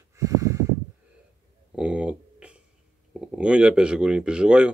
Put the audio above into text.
Вот. Ну, я опять же говорю, не переживаю.